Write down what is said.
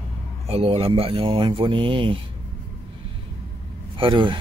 Allah, lambatnya handphone ni. Aduh.